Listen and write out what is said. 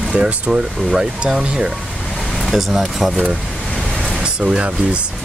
They are stored right down here. Isn't that clever? So we have these.